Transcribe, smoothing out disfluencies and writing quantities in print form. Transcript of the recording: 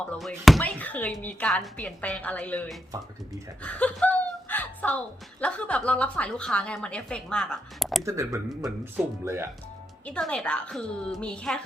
แล้วเว้ย ไม่เคยมีการเปลี่ยนแปลงอะไรเลย ฝากไปถึง dtac เศร้า แล้วคือแบบเรารับสายลูกค้าไงมันเอฟเฟกต์มากอะ อินเทอร์เน็ตเหมือนสุ่มเลยอะ อินเทอร์เน็ตอะคือมีแค่